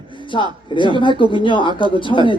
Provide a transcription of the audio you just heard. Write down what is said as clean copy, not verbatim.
자, 그래요? 지금 할 거군요. 아까 그 처음에.